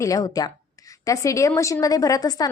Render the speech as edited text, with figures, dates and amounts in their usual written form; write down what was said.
दिल्या होत्या. त्या CDM मशीनमध्ये भरत असताना.